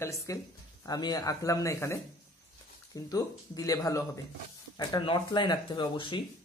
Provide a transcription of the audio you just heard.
Scale আমি আঁকলাম না এখানে, কিন্তু দিলে ভালো হবে। একটা নর্থ লাইন আঁকতে হবে অবশ্যই।